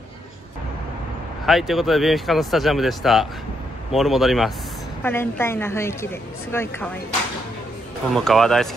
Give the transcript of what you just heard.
はい、ということでベンフィカのスタジアムでした。モール戻ります。バレンタインな雰囲気ですごい可愛い。ももかは大好き。